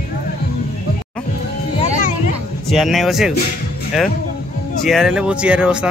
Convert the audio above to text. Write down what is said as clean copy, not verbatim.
Chair ନାହିଁ ବସିବାକୁ? Chair ହେଲେ ବହୁତ ଚେୟାରରେ ବସିଥାନ୍ତୁ।